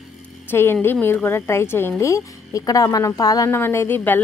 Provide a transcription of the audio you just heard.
చేయండి, మీరు కూడా ట్రై చేయండి. ఇక్కడ మనం పాలన్నం అనేది బెల్లం.